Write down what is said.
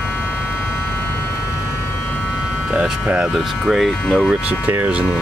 Dash pad looks great, no rips or tears in the